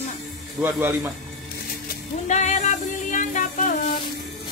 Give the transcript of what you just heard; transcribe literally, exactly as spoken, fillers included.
dua dua lima. Bunda Era Brilian dapet.